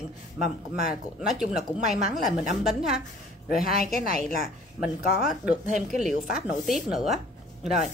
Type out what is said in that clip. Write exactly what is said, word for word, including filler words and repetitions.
Mà mà nói chung là cũng may mắn là mình âm tính ha. Rồi hai cái này là mình có được thêm cái liệu pháp nội tiết nữa. Rồi.